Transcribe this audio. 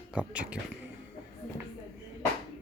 Капчиків.